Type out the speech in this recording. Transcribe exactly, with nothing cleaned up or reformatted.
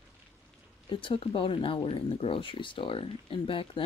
It took about an hour in the grocery store, and back then.